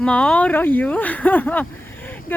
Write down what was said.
Mağarayı.